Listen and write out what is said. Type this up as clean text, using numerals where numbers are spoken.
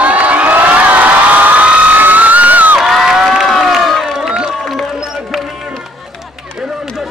এবং।